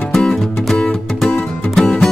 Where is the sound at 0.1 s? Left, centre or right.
Centre.